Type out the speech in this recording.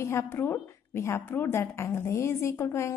We have proved that angle A is equal to angle